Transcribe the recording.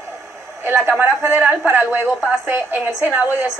En la Cámara Federal para luego pase en el Senado y del